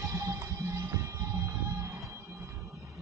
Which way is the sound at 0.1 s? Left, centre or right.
Right.